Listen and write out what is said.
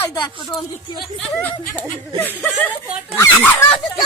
দেখো রঞ্জিত কি।